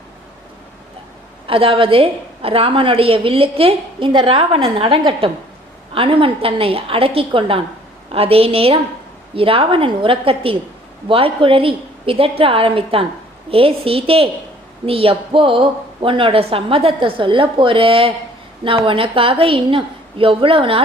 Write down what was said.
அதாவது ராமனுடைய வில்லுக்கு இந்த ராவணன் அடங்கட்டும். அனுமன் தன்னை அடக்கி கொண்டான். அதே நேரம் இராவணன் உறக்கத்தில் வாய்க்குழறி பிதற்ற ஆரம்பித்தான். ஏ சீதே, நீ எப்போ உன்னோட சம்மதத்தை சொல்ல போற? நான் உனக்காக இன்னும் எவ்வளவு நாள்